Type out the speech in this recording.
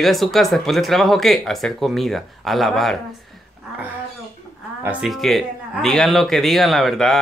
Llega a su casa después del trabajo, ¿qué? A hacer comida, a lavar. Así es que digan lo que digan, la verdad.